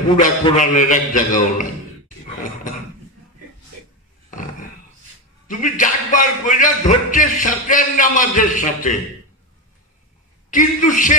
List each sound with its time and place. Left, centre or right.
0.2 s speech: left
4.3 s a sound: left
5.5 s speech: left
10.5 s speech: left